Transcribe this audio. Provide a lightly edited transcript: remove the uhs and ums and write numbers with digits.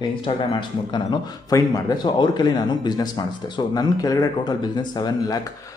Instagram ads ಮೂಲಕ ನಾನು find ಮಾಡಿದೆ. ಸೊ ಅವ್ರ ಕೈಲಿ ನಾನು ಬಿಸ್ನೆಸ್ ಮಾಡಿಸ್ದೆ. ಸೊ ನನ್ನ ಕೆಳಗಡೆ total business 7 lac.